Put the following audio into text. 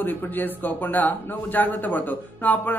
Repeat చేసుకోకుండా నువ్వు జాగ్రత్త పడతావు. నువ్వు అప్పుడు.